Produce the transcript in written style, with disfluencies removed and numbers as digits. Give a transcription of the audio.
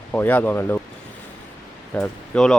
ဟောရသွားမယ်လို့ဒါပြောတော့။